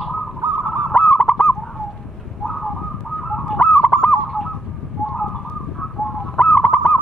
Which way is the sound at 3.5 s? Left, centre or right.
Left.